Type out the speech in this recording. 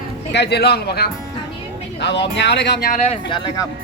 ใกล้จะล่องหรือเปล่าครับ ครับผมยาวเลยครับยาวเลยจัดเลยครับ